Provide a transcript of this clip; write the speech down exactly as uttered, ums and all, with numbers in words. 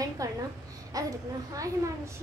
करना, ऐसे लिखना, हाय हिमांशी।